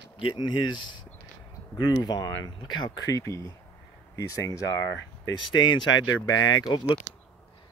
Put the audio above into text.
Getting his groove on. Look how creepy these things are. They stay inside their bag. Oh, look.